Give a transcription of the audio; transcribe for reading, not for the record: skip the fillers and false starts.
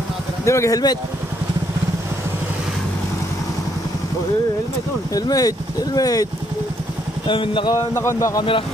Hindi mag-helmet. Oh, helmet, tol. Helmet, helmet. I mean, naka ba camera?